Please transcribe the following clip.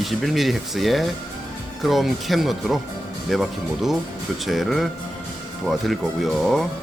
21mm hex의 크롬 cam 너트로 네 바퀴 모두 교체를 도와드릴 거고요.